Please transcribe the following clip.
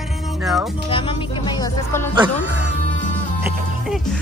No. Ya, mami, que me ayudaste con los balloons.